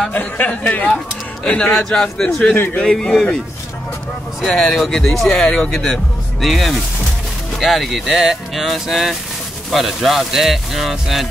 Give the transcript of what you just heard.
You know I drops the Trizzy, baby, you hear me? See I had to go get the, you see I had to go get the, do you hear me? Gotta get that, you know what I'm saying? About to drop that, you know what I'm saying?